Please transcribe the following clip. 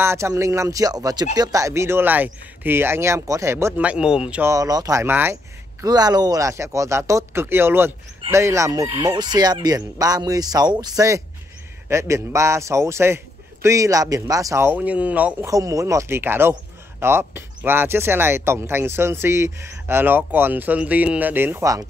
305 triệu. Và trực tiếp tại video này thì anh em có thể bớt mạnh mồm cho nó thoải mái. Cứ alo là sẽ có giá tốt cực yêu luôn. Đây là một mẫu xe biển 36C. Đấy, biển 36C. Tuy là biển 36 nhưng nó cũng không mối mọt gì cả đâu. Đó. Và chiếc xe này tổng thành sơn si nó còn sơn zin đến khoảng